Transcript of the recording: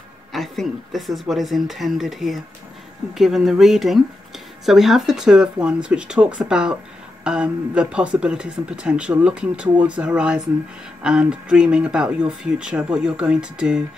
I think this is what is intended here, given the reading. So we have the Two of Wands, which talks about the possibilities and potential, looking towards the horizon and dreaming about your future, what you're going to do.